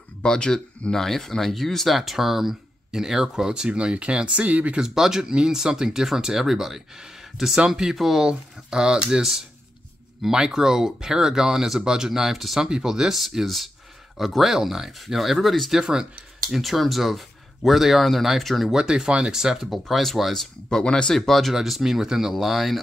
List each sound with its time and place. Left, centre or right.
0.2 s speech: centre
0.9 s speech: centre; by 4.7 s right
4.7 s speech: centre
8.3 s speech: right
10.3 s speech: centre
12.5 s speech: centre
15.7 s speech: centre
16.4 s speech: centre
18.7 s speech: centre
19.6 s speech: centre
20.7 s speech: left
21.1 s speech: centre
21.5 s speech: centre